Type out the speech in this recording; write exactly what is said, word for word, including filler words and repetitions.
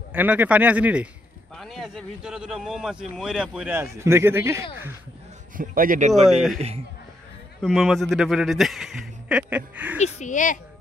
এনাকে পানি আসেনি রে? পানি আছে, ভিতরে দুটো মৌমাছি ময়রা পয়রা আছে। দেখে দেখে। ওই যে ডেড বডি। মৌমাছি দুটো পড়ে দিতে। ইসিয়ে।